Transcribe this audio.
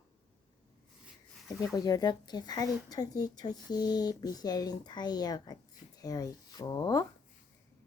그리고 이렇게 살이 토실토실 미쉐린 타이어 같이 되어 있고.